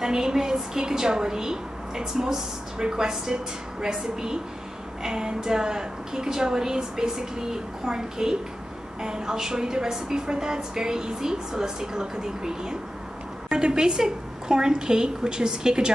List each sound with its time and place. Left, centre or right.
0.0 s a woman's voice: centre